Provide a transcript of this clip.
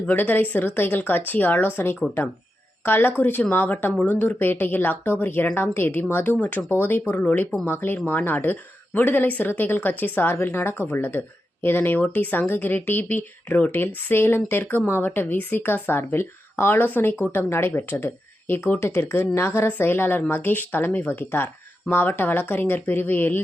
விடுதலை சிறுத்தைகள் கட்சி ஆலோசனைக் கூட்டம். கள்ளக்குறிச்சி மாவட்டம் உளுந்தூர்பேட்டையில் அக்டோபர் 2ஆம் தேதி மது மற்றும் போதைப்பொருள் ஒழிப்பு மகளிர் மாநாடு விடுதலை சிறுத்தைகள் கட்சி சார்பில் நடக்கவுள்ளது. இதனையொட்டி சங்ககிரி டிபி ரோட்டில் சேலம் தெற்கு மாவட்ட விசிக சார்பில் ஆலோசனைக் கூட்டம் நடைபெற்றது. இக்கூட்டத்திற்கு நகர செயலாளர் மகேஷ் தலைமை வகித்தார். மாவட்ட வழக்கறிஞர் பிரிவு எல்.